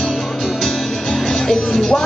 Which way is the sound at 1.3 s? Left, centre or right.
Centre.